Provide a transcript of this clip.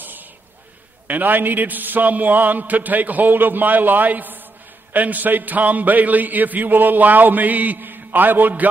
And I needed someone to take hold of my life and say, Tom Bailey, if you will allow me, I will